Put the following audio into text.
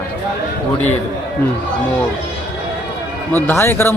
उडीद, मूग. मग 10 एकरा.